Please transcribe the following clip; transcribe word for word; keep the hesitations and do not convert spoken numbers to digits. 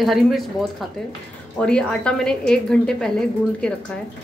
हरी मिर्च बहुत खाते हैं। और ये आटा मैंने एक घंटे पहले गूंद के रखा है।